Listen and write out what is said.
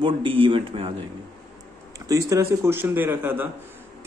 वो D event में आ जाएंगे। तो इस तरह से क्वेश्चन दे रखा था।